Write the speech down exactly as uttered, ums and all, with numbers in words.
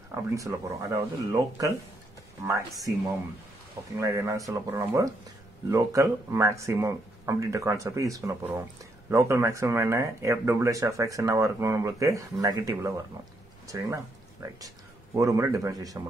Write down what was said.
அப்படின்னு சொல்ல போகிறோம். அதாவது லோக்கல் மேக்ஸிமம். ஓகேங்களா? இது என்ன சொல்ல போகிறோம்? நம்ம லோக்கல் மேக்ஸிமம் அப்படின்ற கான்செப்டை யூஸ் பண்ண போகிறோம். லோக்கல் மேக்ஸிமம் என்ன? F double dash of X என்னவா இருக்கணும்? நம்மளுக்கு நெகட்டிவ்ல வரணும். சரிங்களா? ரைட். ஒரு முறை டிஃபரன்ஷியேஷன்.